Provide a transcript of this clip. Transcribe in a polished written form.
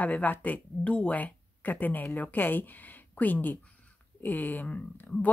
Avevate 2 catenelle, ok? Quindi voi